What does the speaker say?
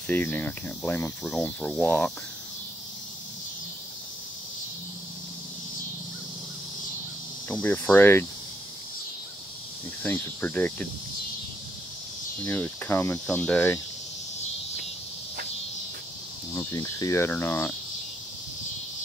Evening, I can't blame them for going for a walk. Don't be afraid. These things are predicted. We knew it was coming someday. I don't know if you can see that or not.